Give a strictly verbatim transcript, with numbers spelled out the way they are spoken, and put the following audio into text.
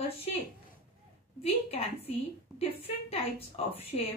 A shape. We can see different types of shape.